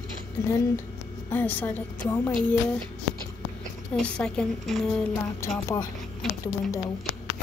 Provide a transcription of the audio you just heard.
And then I decided to throw my second laptop out the window.